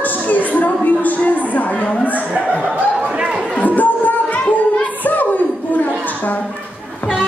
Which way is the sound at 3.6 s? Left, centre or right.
Left.